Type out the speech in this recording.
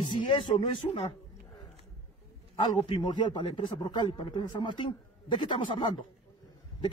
Si eso no es algo primordial para la empresa Brocal y para la empresa San Martín, ¿de qué estamos hablando?